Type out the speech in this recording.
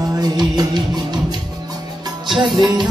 चले।